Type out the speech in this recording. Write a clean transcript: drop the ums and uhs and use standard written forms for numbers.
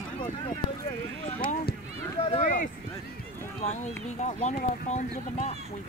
Well, as long as we got one of our phones with a map, we